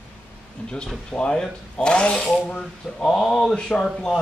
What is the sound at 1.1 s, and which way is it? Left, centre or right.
Speech, left.